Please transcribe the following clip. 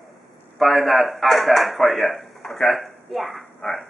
Buying that iPad quite yet, okay? Yeah. All right.